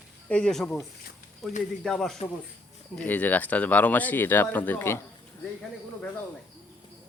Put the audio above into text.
এই যে সবুজ, ওই যে এদিক দিয়ে আবার সবুজ। এই যে গাছটা যে 12 মাসি, এটা আপনাদেরকে যে এইখানে কোনো ভেজাল নাই।